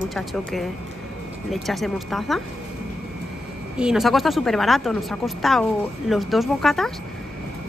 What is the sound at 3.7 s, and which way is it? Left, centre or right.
Speech, centre.